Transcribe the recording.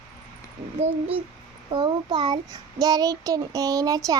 గోవు పాలు గరిటె అయినా.